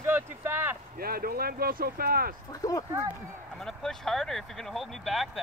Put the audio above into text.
Go too fast. Yeah, don't let him go so fast. I'm gonna push harder if you're gonna hold me back that.